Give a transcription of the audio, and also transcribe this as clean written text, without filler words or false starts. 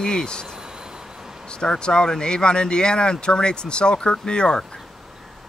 East. Starts out in Avon, Indiana and terminates in Selkirk, New York.